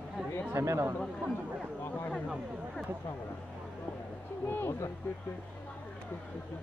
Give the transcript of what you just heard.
前面的吗？